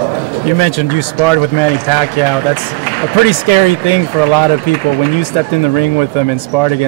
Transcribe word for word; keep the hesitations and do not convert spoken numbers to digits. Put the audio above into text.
You mentioned you sparred with Manny Pacquiao. That's a pretty scary thing for a lot of people. When you stepped in the ring with him and sparred against